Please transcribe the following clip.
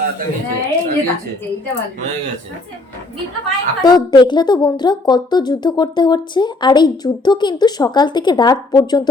হয়ে গেছে। তো দেখলে তো বন্ধুরা কত যুদ্ধ করতে হচ্ছে, আর এই যুদ্ধ কিন্তু সকাল থেকে রাত পর্যন্ত।